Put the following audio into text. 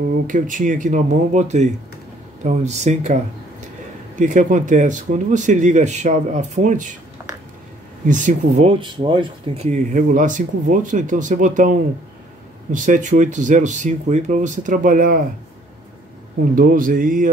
O que eu tinha aqui na mão eu botei. Então, de 100K. O que que acontece? Quando você liga a chave, a fonte em 5 volts, lógico, tem que regular 5 volts, ou então você botar um 7805 aí para você trabalhar com 12 aí.